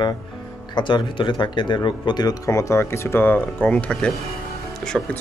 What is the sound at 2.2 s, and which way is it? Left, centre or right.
Speech, left.